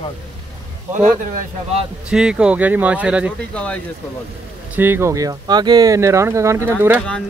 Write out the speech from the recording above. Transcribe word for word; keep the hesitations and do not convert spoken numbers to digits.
ठीक हो गया जी, माशाल्लाह जी। छोटी कवाई जिसको बोलते हैं। ठीक हो गया। आगे नारान कागान कितना दूर है?